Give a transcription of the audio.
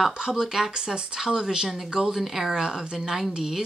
Public access television, the golden era of the 90s.